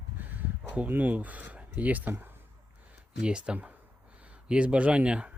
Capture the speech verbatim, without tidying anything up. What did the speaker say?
Ху- Ну, є там, є там. Є бажання.